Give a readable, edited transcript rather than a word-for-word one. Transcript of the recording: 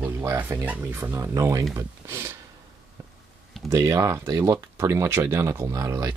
Laughing at me for not knowing, but they look pretty much identical now that I